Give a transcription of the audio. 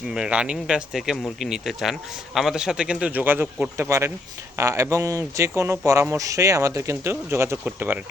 Running batch থেকে মুরগি নিতে চান, আমাদের সাথে কিন্তু যোগাযোগ করতে পারেন এবং যে কোনো পরামর্শেই আমাদের কিন্তু যোগাযোগ করতে পারেন।